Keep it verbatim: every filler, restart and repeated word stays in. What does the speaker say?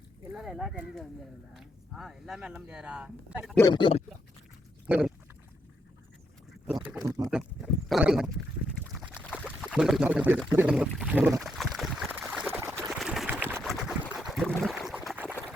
எல்லாரும் எல்லாத்தையும் அள்ளிட்டு வர முடியாதுல்ல? ஆ, எல்லாமே அள்ள முடியாதுடா.